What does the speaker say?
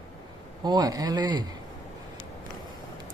Ôi, Ele.